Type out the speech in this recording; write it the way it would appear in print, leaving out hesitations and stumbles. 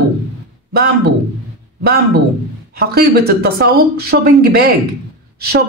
Bamboo، bamboo. حقيبة التسوق shopping bag.